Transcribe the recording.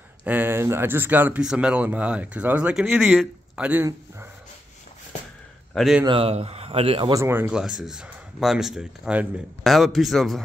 And I just got a piece of metal in my eye because I was like an idiot. I wasn't wearing glasses. My mistake, I admit. I have a piece of